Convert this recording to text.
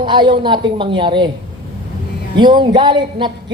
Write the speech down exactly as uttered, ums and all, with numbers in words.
Ayaw nating mangyari. Yung galit na.